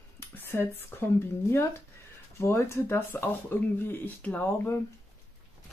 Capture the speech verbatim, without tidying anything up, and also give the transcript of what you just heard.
Sets kombiniert. Wollte das auch irgendwie, ich glaube,